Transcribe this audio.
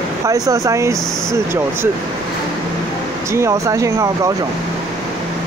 拍摄3149次，经由山线号高雄。